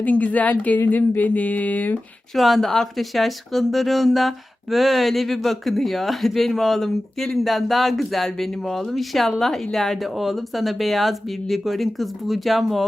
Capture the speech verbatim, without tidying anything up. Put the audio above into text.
Güzel gelinim benim. Şu anda aklı şaşkın durumda. Böyle bir bakınıyor. Benim oğlum gelinden daha güzel benim oğlum. İnşallah ileride oğlum sana beyaz bir ligorin kız bulacağım oğlum.